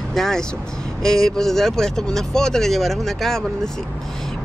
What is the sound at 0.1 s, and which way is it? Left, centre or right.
Speech, centre.